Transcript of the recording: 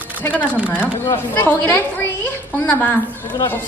퇴근하셨나요? 거기래? 없나 봐.